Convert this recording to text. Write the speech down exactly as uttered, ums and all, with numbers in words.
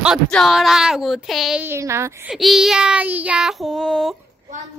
어쩌라고 태인아 이야 이야호.